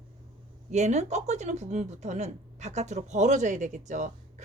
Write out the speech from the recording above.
얘는 꺾어지는 부분부터는 바깥으로 벌어져야 되겠죠.